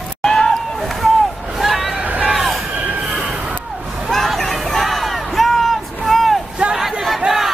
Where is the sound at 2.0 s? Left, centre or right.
Right.